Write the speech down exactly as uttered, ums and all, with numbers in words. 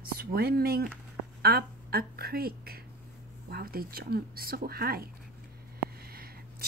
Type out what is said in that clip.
Swimming up a creek. Wow, they jump so high.